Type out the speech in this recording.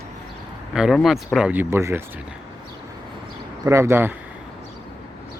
Аромат справді божественний. Правда,